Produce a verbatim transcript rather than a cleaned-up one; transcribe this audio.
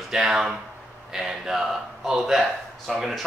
Down and uh, all of that. So I'm gonna try.